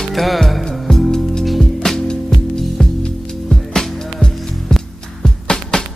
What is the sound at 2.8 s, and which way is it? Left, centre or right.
Music, left.